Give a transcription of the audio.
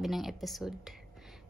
Ng episode.